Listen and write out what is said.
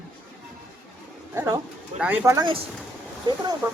Ayan o, dami pa langis. Siyempre,